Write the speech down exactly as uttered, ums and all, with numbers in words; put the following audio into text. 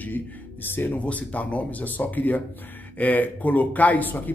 De ser, não vou citar nomes, eu só queria é, colocar isso aqui.